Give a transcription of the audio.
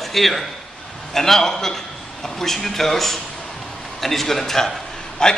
Here, and now look, I'm pushing the toes, and he's gonna tap. I